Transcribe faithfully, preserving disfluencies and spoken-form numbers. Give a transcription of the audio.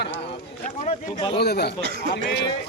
ও দাদা। আমি।